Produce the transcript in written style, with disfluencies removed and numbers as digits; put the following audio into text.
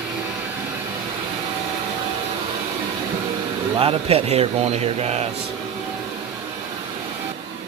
A lot of pet hair going in here, guys.